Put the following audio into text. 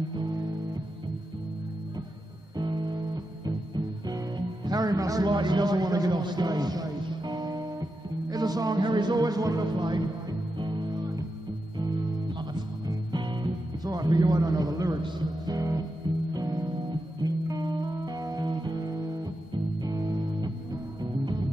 Harry must like, he doesn't want to get off stage. Here's a song Harry's always wanted to play. Love it. It's all right for you, I don't know the lyrics.